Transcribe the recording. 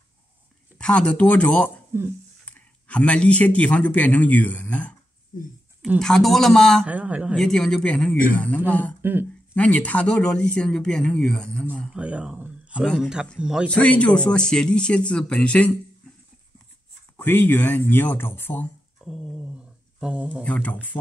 踏得多咗，係咪呢些地方就變成圓了？踏多了嗎？係咯係咯。呢些地方就變成圓了嗎？那你踏多咗，呢些就變成圓了嗎？係啊，所以唔踏唔可以。所以就是說，寫呢些字本身，佢圓你要找方，要找方。